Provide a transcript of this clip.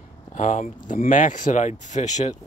The max that I'd fish it